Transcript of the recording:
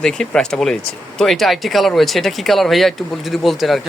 দেখি প্রাইসটা বলে দিচ্ছি। তো এটা IT colour রয়েছে, এটা কি কালার ভাইয়া একটু যদি বলতেন আর কি।